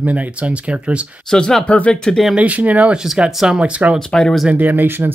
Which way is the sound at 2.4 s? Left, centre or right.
Right.